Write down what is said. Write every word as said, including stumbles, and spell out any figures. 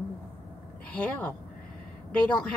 Hell, they don't have.